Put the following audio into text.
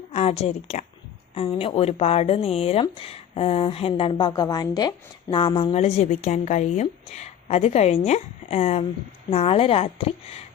ആചരിക്കാം. അങ്ങനെ ഒരുപാട് നേരം എന്താണ് ഭഗവാന്റെ നാമങ്ങൾ ജപിക്കാൻ കഴിയും. അത് കഴിഞ്ഞ് നാളെ രാത്രി.